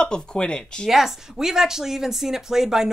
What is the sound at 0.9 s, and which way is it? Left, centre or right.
Speech, centre.